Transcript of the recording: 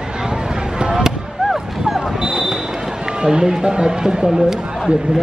Thành Minh tắt đánh không qua lưới, điểm.